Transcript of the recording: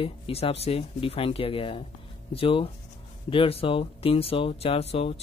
हिसाब से डिफाइन किया गया है, जो 150, 300, 400,